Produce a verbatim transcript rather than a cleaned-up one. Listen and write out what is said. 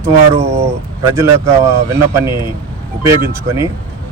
వారు ప్రజల యొక్క విన్నపాన్ని ఉపయోగించుకొని.